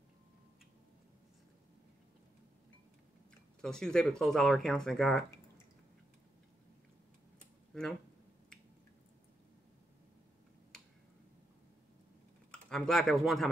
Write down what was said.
So she was able to close all her accounts and got, you know. I'm glad that was one time.